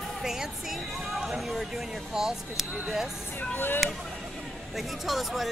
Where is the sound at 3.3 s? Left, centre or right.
Left.